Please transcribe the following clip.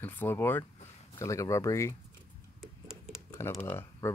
Floorboard. Got like a rubbery, kind of a rubber.